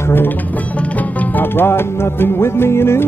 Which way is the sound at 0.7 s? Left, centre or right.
Left.